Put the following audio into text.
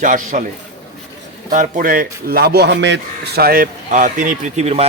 সালে। তারপরে লাবু আহমেদ সাহেব, তিনি পৃথিবীর মায়া।